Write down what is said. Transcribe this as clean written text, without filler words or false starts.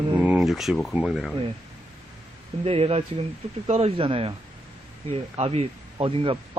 65 금방 내려가요. 예. 근데 얘가 지금 쭉쭉 떨어지잖아요. 이게 압이 어딘가.